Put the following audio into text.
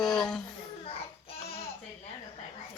ง